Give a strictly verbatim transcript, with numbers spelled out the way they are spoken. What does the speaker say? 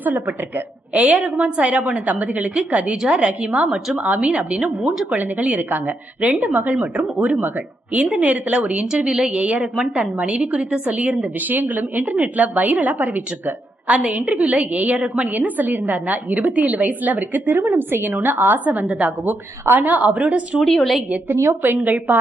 சொல்லப்பட்டிருக்கு. A R Rahman Saira Banu தம்பதிகளுக்கு கதீஜா, ரஹீமா மற்றும் அமீன் அப்படின்னு மூன்று குழந்தைகள் இருக்காங்க. ரெண்டு மகள் மற்றும் ஒரு மகள். இந்த நேரத்துல ஒரு இன்டர்வியூல ஏ ஆர் ரஹ்மான் தன் மனைவி குறித்து சொல்லியிருந்த விஷயங்களும் இன்டர்நெட்ல வைரலா பரவிட்டு இருக்கு. அந்த இன்டர்வியூல ஏ ஆர் ரஹ்மான் என்ன சொல்லியிருந்தாருன்னா, இருபத்தி ஏழு வயசுல அவருக்கு திருமணம் செய்யணும்னு ஆசை வந்ததாகவும், ஆனா அவரோட ஸ்டூடியோல எத்தனையோ பெண்கள்.